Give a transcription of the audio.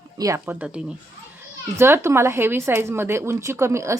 या पद्धतीने. जर तुम्हाला हेवी साईजमध्ये उंची कमी.